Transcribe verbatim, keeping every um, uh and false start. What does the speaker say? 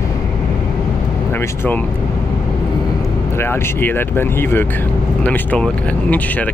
Nem is tudom, reális életben hívők? Nem is tudom, nincs is erre.